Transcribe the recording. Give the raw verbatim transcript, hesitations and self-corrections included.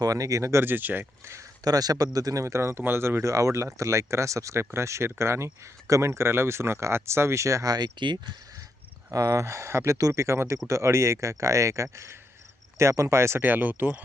फवारणी घेणं गरजेचे आहे. तर अशा पद्धतीने मित्रांनो, तुम्हाला जर व्हिडिओ आवडला तर लाईक करा, सबस्क्राईब करा, शेअर करा आणि कमेंट करायला विसरू नका. आजचा विषय हा आहे की आपल्या तूर पिकामध्ये कुठं अळी आहे का, काय आहे का, ते आपण पाहायसाठी आलो होतो.